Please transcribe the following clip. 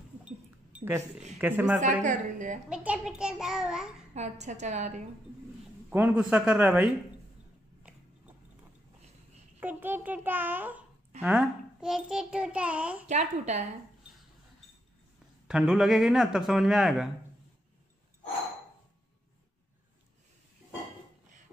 कैसे कैसे मार पड़ेगी? गुस्सा कर रही है। बेटा बेटा। अच्छा चला रही हूँ। कौन गुस्सा कर रहा है भाई? कुत्ते टूटा है। हाँ? कैसे टूटा है? क्या टूटा है? ठंडू लगेगी ना तब समझ में आएगा।